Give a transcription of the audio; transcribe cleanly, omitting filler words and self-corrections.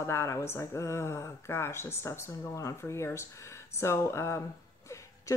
That, I was like, oh gosh, this stuff's been going on for years. So just